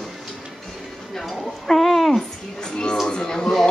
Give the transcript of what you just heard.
No. No.